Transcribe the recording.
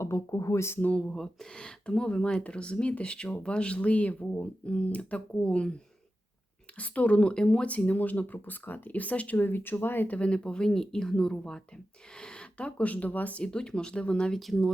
Або когось нового. Тому ви маєте розуміти, що важливу таку сторону емоцій не можна пропускати. І все, що ви відчуваєте, ви не повинні ігнорувати. Також до вас ідуть, можливо, навіть нові.